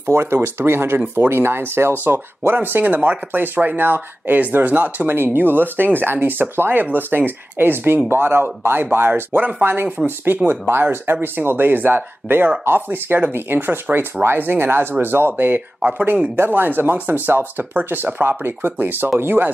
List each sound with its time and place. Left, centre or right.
0.1 s speech: right